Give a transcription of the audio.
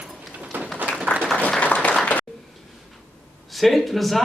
Seyit Rıza.